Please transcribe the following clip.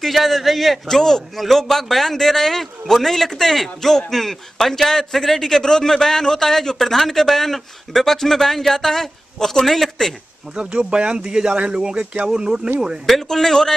की जा रही है। जो लोग बाग बयान दे रहे हैं वो नहीं लिखते हैं। जो पंचायत सेक्रेटरी के विरोध में बयान होता है, जो प्रधान के बयान विपक्ष में बयान जाता है, उसको नहीं लिखते हैं। मतलब जो बयान दिए जा रहे हैं लोगों के, क्या वो नोट नहीं हो रहे हैं? बिल्कुल नहीं हो रहे।